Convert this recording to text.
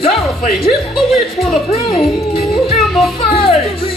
Dorothy hit the witch with a broom in the face.